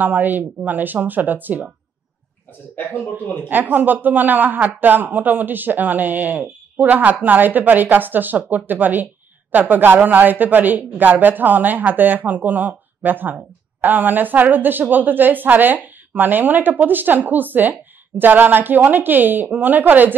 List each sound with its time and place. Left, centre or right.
0.0 s speech: right
2.7 s speech: left
3.4 s speech: right